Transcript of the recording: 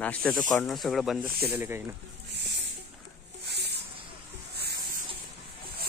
नाश्त्याचं कॉर्नर सगळं बंदच केलेलं आहे काही ना.